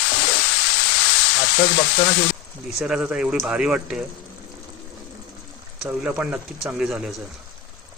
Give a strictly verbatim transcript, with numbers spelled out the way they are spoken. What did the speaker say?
आत्ताच बघतानाच एवढी दिसायलाच आता एवढी भारी वाटते, चवीला पण नक्कीच चांगली झाली असेल.